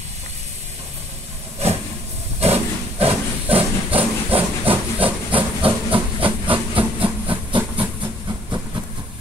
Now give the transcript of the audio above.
(no speech)